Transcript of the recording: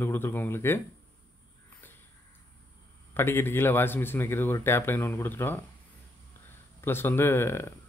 கொடுத்துருக்கோம் உங்களுக்கு. படிக்கட்டு கீழே வாஷிங் மிஷின் வைக்கிறது ஒரு டேப் லைன் ஒன்று கொடுத்துட்டோம். ப்ளஸ் வந்து.